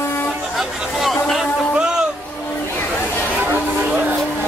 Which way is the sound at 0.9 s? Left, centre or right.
Centre.